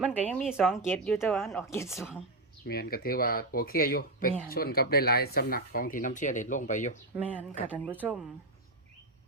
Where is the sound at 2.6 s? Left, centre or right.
Left.